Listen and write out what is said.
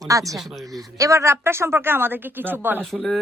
আচ্ছা, এবার রাপটা সম্পর্কে আমাদেরকে কিছু বল। আসলে।